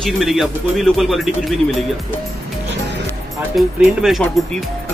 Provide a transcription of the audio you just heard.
चीज मिलेगी आपको, कोई भी लोकल क्वालिटी कुछ भी नहीं मिलेगी आपको। आजकल ट्रेंड में शॉर्ट कुर्ती।